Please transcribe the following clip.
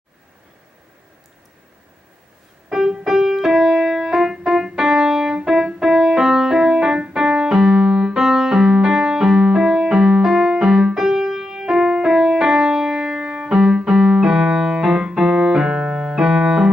(no speech)